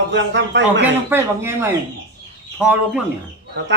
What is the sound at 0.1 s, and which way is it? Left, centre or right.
Speech, right.